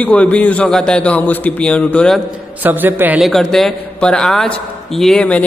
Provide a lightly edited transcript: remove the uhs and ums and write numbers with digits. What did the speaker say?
कोई भी new song आता है तो हम उसकी पियानो ट्यूटोरियल सबसे पहले करते हैं, पर आज ये मैंने।